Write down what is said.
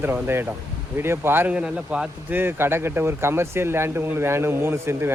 அந்த இடம். வீடியோ பாருங்கள், நல்லா பார்த்துட்டு கடை கட்ட ஒரு கமர்ஷியல் லேண்டு உங்களுக்கு வேணும், 3 சென்ட்.